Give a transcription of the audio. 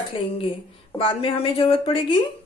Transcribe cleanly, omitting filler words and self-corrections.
रख लेंगे, बाद में हमें जरूरत पड़ेगी।